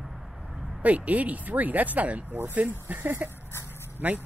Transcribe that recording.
Wait, 83? That's not an orphan.